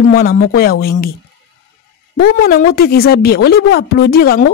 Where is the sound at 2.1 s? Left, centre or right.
Left.